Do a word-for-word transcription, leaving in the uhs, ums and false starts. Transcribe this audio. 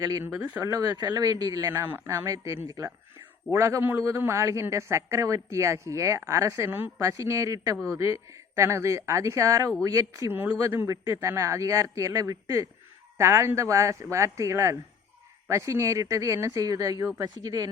என்பது சொல்ல சொல்ல வேண்டியதில்லை, நாம் நாமே தெரிஞ்சுக்கலாம். உலகம் முழுவதும் ஆளுகின்ற சக்கரவர்த்தியாகிய அரசனும் பசி நேரிட்ட போது தனது அதிகார உயர்ச்சி முழுவதும் விட்டு, தன் அதிகாரத்தை எல்லாம் விட்டு தாழ்ந்த வா வார்த்தைகளால் பசி நேரிட்டது என்ன செய்வது, ஐயோ பசிக்குதே.